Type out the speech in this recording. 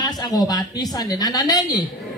Ak kobatisanin anan nenyi?